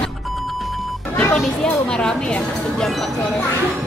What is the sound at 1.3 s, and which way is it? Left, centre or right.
Speech, centre.